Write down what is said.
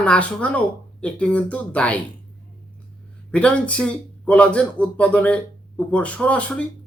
না শুকানো একটি কিন্তু দায়ী। Vitamin C collagen উৎপাদনের উপর সরাসরি।